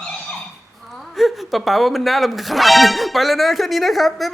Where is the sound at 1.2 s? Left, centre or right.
Centre.